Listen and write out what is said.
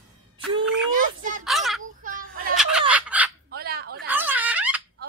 Čus. Nazdar, papucha. Hola, hola.